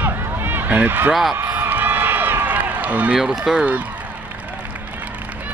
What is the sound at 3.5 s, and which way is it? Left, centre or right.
Speech, right.